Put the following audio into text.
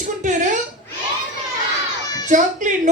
చేసుకుంటారా? చాక్లెట్.